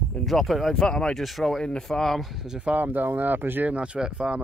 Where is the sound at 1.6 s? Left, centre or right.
Centre.